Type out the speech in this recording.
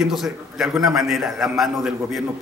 De alguna manera la mano del gobierno.